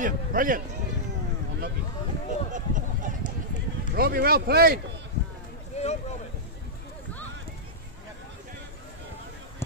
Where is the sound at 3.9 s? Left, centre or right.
Right.